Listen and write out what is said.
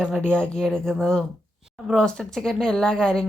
റെഡിയാക്കി എടുക്കുന്നതും ബ്രോസ്റ്റഡ് ചിക്കന്റെ എല്ലാ കാര്യങ്ങളും.